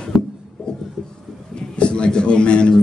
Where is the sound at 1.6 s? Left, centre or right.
Left.